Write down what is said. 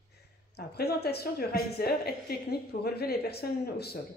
La présentation du riser, aide technique pour relever les personnes au sol.